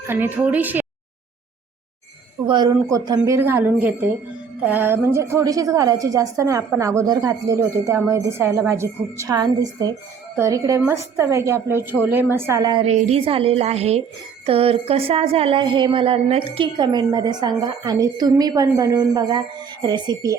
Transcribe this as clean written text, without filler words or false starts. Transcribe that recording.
आणि थोडीशी वरून कोथिंबीर घालून घेते. म्हणजे थोडीशीच घालायची, जास्त नाही. आपण अगोदर घातलेली होती, त्यामुळे दिसायला भाजी खूप छान दिसते. तर इकडे मस्तपैकी आपले छोले मसाला रेडी झालेला आहे. तर कसा झाला हे मला नक्की कमेंटमध्ये सांगा आणि तुम्ही पण बनवून बघा रेसिपी.